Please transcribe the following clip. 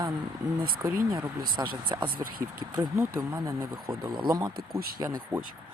Не з коріння роблю саджанця, а з верхівки. Пригнути в мене не виходило. Ламати кущ я не хочу.